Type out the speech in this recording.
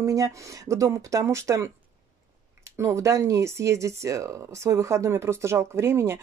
У меня к дому, потому что, ну, в дальний съездить в свой выходной мне просто жалко времени.